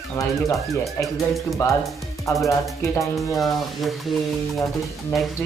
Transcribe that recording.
हमारे लिए काफ़ी है। एक्सरसाइज के बाद आप रात के टाइम या जैसे या तो नेक्स्ट डे।